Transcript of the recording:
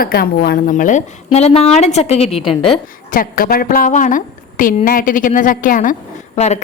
വെക്കാൻ പോവാണ് നമ്മൾ. നല്ല നാടൻ ചക്ക കിട്ടിയിട്ടുണ്ട്. ചക്ക പഴപ്ലാവാണ്, തിന്നായിട്ടിരിക്കുന്ന ചക്കയാണ്.